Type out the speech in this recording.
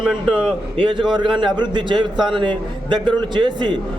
నియోజకవర్గాన్ని అభివృద్ధి చేస్తానని దగ్గరుండి చేసి.